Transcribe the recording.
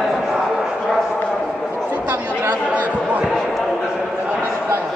Czytam i od razu jest.